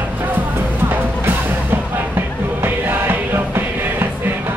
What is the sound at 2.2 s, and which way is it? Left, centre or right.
Music, right.